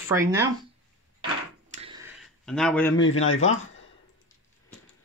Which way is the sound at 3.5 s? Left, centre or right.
Left.